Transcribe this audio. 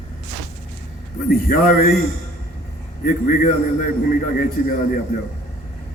पण ह्यावेळी एक वेगळा निर्णय, भूमिका घ्यायची वेळ आली आपल्यावर.